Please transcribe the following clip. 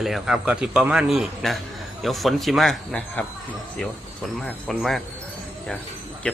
แล้วครับก็ที่ประมาณนี้นะ เดี๋ยวฝนสิมานะครับ เดี๋ยวฝนมาฝนมา จะเก็บ